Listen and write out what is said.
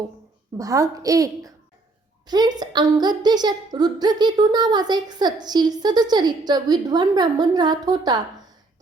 भाग 1. फ्रेंड्स, अंगद देशात रुद्रकेतू नावाचा एक सत्शील सदचरित्र विद्वान ब्राह्मण राहत होता.